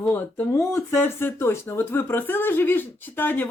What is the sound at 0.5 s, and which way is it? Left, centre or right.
Speech, left.